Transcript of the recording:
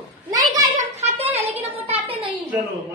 नहीं गाइस, हम खाते हैं लेकिन हम मोटाते नहीं हैं। चलो।